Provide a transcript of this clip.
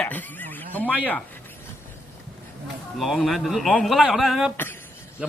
ทำไมอ่ะ ลองนะเดี๋ยวลองผมก็ไล่ออกได้นะครับ